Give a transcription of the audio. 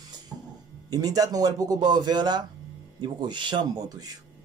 Imedyatman ou wè l poko ba w vè la, li poko janm bon toujou.